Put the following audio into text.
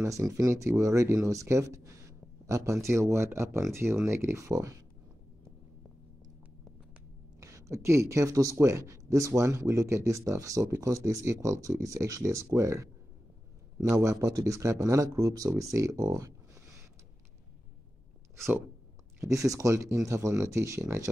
Minus infinity, we already know it's curved up until what? Up until negative 4. Okay, curve to square. This one, we look at this stuff. So because this equal to, it's actually a square. Now we're about to describe another group, so we say O. So this is called interval notation. I